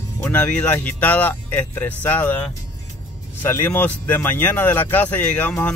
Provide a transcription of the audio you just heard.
Una vida agitada, estresada. Salimos de mañana de la casa y llegamos a